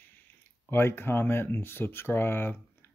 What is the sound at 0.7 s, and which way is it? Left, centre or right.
Speech, left.